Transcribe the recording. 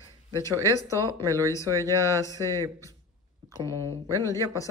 De hecho, esto me lo hizo ella hace, pues, como, bueno, el día pasado.